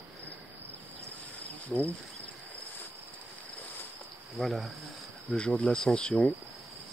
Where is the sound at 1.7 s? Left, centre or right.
Centre.